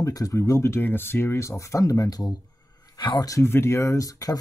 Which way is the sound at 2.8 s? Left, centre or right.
Left.